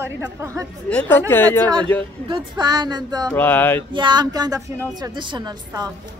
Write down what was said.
It's okay. I know that you are good fan and Right. Yeah, I'm kind of traditional stuff.